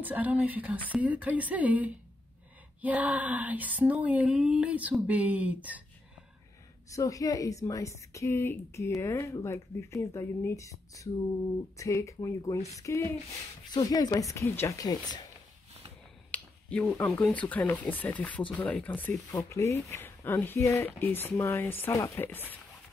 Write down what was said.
I don't know if you can see it. Can you see? Yeah, it's snowing a little bit. So here is my ski gear, like the things that you need to take when you're going skiing. So here is my ski jacket. I'm going to kind of insert a photo so that you can see it properly. And here is my salopette.